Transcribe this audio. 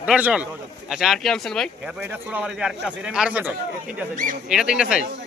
Dozen. আচ্ছা, আর কি আনছেন ভাই? এরপর এটা ছোট, আমার এই যে আরেকটা আছে, এটা আর ছোট? এটা তিনটা সাইজ। এটা তিনটা সাইজ।